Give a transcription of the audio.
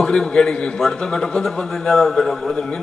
नौकरी में केड़ी की पड़तो बेटो 15-15 दिन बेटो, उस दिन।